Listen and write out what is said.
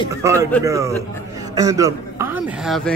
I know. And I'm having.